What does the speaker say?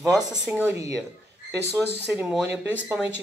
Vossa Senhoria. Pessoas de cerimônia, principalmente.